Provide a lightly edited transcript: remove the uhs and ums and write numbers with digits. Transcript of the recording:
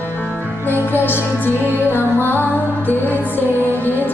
Найкращі діаманти — це є.